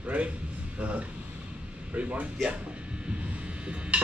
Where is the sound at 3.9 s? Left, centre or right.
Right.